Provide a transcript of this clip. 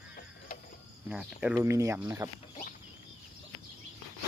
งานอลูมิเนียมนะครับ